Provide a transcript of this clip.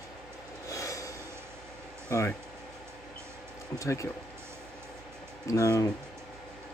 Hi, I'm Taikyo. Now,